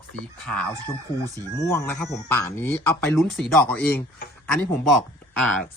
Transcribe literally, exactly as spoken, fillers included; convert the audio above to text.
สีขาวสีชมพูสีม่วงนะครับผมป่านี้เอาไปลุ้นสีดอกเอาเอง อันนี้ผมบอกอ่า